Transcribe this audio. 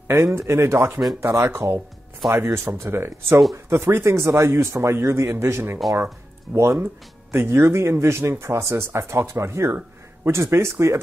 And in a document that I call 5 years from today. So the three things that I use for my yearly envisioning are, one, the yearly envisioning process I've talked about here, which is basically at